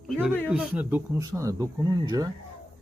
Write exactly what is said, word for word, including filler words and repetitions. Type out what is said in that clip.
Şöyle Yala yala. Üstüne dokunsana. Dokununca.